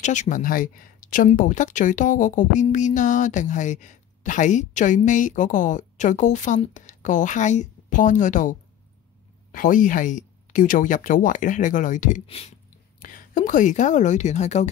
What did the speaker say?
Judgment 係進步得最多嗰個 win win 啦，定係喺最尾嗰個最高分個 high point 嗰度可以係叫做入咗圍咧？你個女團，咁佢而家個女團係究竟？